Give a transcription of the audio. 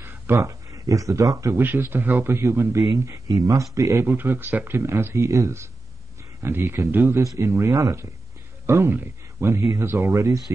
But if the doctor wishes to help a human being, he must be able to accept him as he is. And he can do this in reality only when he has already seen